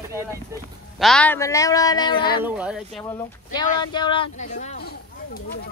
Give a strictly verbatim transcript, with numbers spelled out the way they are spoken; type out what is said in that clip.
Rồi mình leo lên, leo lên. Luôn lại để treo lên luôn. Treo lên, treo lên.